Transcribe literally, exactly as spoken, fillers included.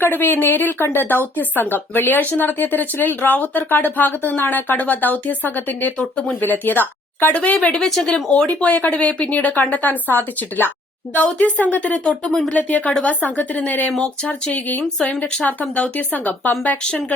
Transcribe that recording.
കടുവയെ നേരിൽ കണ്ട് ദൌത്യസംഘം. വെള്ളിയാഴ്ച നടത്തിയ തിരച്ചിലിൽ റാവുത്തർകാട് ഭാഗത്തു നിന്നാണ് കടുവ ദൌത്യസംഘത്തിന്റെ തൊട്ടുമുൻപിലെത്തിയത്. കടുവയെ വെടിവെച്ചെങ്കിലും ഓടിപ്പോയ കടുവയെ പിന്നീട് കണ്ടെത്താൻ സാധിച്ചിട്ടില്ല. ദൌത്യസംഘത്തിന് തൊട്ടുമുൻപിലെത്തിയ കടുവ സംഘത്തിന് നേരെ മോക്ചാർജ് ചെയ്യുകയും സ്വയം രക്ഷാർത്ഥം ദൌത്യസംഘം പമ്പ് ആക്ഷൻ.